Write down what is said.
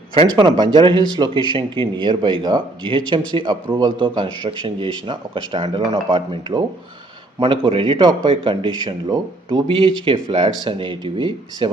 Friends, మన Banjara hills లొకేషన్కి near బైగా GHMC అప్రూవల్తో construction చేసిన ఒక స్టాండలోన్ అపార్ట్మెంట్లో మనకు ready to occupy కండిషన్లో 2 BHK flats అనేటివి 7.